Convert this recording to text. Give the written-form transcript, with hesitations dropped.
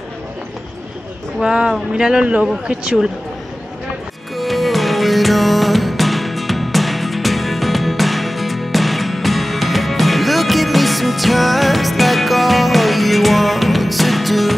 Wow, mira los lobos, qué chulo. Going on. Look at me sometimes like all you want to do.